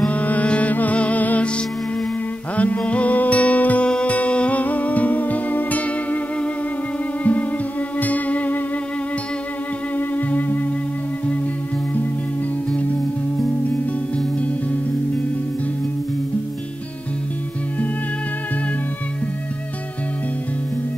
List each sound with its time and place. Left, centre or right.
0.1 s music: left
2.5 s music: left
7.3 s music: left
9.9 s music: left
14.1 s music: left